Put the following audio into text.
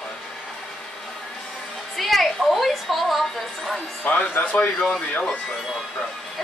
See, I always fall off this one. That's why you go on the yellow side. Oh crap.